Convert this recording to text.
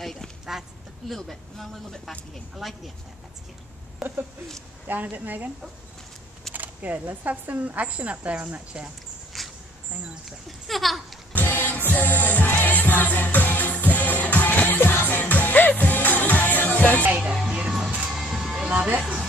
There you go. That's a little bit, and a little bit back again. I like it. Yeah, that's cute. Down a bit, Megan. Good. Let's have some action up there on that chair. Hang on a sec. There you go. Beautiful. Love it.